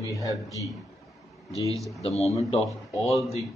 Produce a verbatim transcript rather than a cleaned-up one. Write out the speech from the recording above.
We have G. G is the moment of all the